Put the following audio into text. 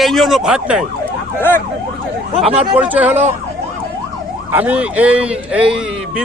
YONO Bhatt নাই। আমার পরিচয় হলো আমি এই।